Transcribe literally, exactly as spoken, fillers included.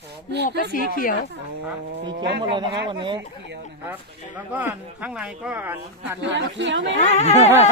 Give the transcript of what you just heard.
หมวกก็สีเขียว สีเขียวหมดเลยนะครับวันนี้ ครับ แล้วก็ข้างในก็อันอัน เขียวไหม